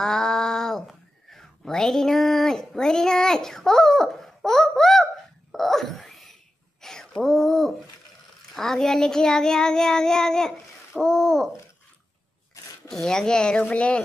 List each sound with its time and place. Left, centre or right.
0.0 s speech: centre
5.5 s a sound: centre
8.5 s child singing: centre
11.0 s owl: centre
12.6 s a sound: left
12.9 s child singing: centre